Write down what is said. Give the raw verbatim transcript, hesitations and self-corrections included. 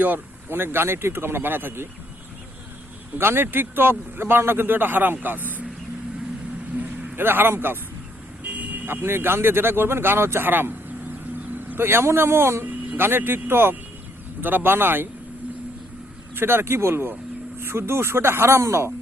অনেক গানের টিকটক আমরা বানা থাকি। গানের টিকটক বানানো কিন্তু এটা হারাম কাজ, এটা হারাম কাজ। আপনি গান দিয়ে যেটা করবেন, গান হচ্ছে হারাম। তো এমন এমন গানের টিকটক যারা বানায়, সেটা আর কি বলবো, শুধু সেটা হারাম ন।